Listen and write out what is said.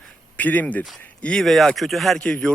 Primdir. İyi veya kötü herkes yorum.